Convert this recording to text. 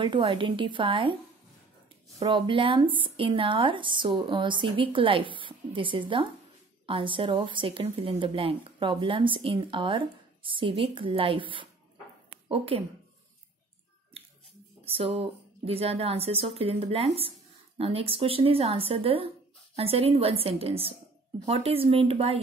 To identify problems in our civic life. This is the answer of second fill in the blank. Problems in our civic life. Okay. So these are the answers of fill in the blanks. Now next question is answer in one sentence. What is meant by